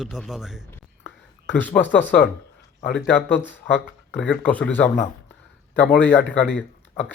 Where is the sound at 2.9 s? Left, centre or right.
Centre.